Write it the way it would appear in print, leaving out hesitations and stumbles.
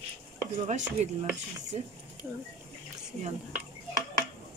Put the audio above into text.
نديرو غير شوية د الماء ماشي بزاف. يلا.